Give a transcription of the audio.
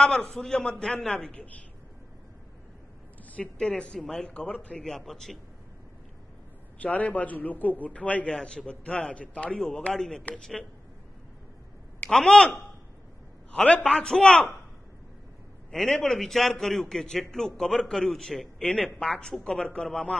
બરાબર સૂર્ય મધ્યાહન આવી ગયો છે. 70-80 માઇલ કવર થઈ ગયા પછી ચારે બાજુ લોકો ગોઠવાઈ ગયા છે. બધા આજે તાળીઓ વગાડીને કહે છે, કમોન, હવે પાછું આવ. એને પણ વિચાર કર્યું કે જેટલું કવર કર્યું છે એને પાછું કવર કરવામાં.